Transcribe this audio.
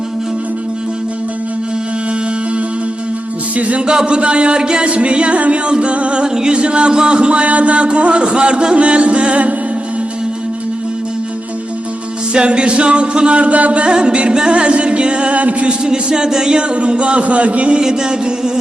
Sizin kapıdan yar geçmeyem yoldan, yüzüne bakmaya da korkardım elden. Sen bir soğuk pınarda ben bir bezirgen, küstün ise de yavrum kalkar giderim.